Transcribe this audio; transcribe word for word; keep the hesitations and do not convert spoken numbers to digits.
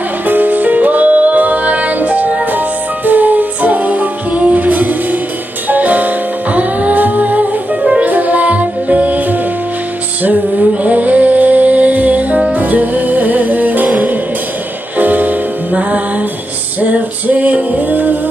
For just the taking, I gladly surrender myself to you.